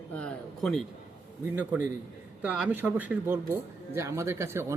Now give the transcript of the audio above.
খনির, ভিন্ন খনিরই। তো আমি সর্বশেষ বলবো যে আমাদের কাছে।